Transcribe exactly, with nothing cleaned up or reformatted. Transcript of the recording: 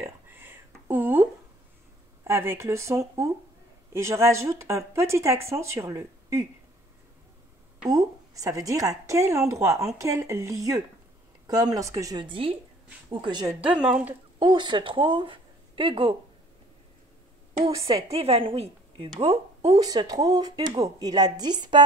Où, avec le son OU, et je rajoute un petit accent sur le U. Où, ça veut dire à quel endroit, en quel lieu. Comme lorsque je dis ou que je demande où se trouve Hugo. Où s'est évanoui Hugo? Où se trouve Hugo? Il a disparu.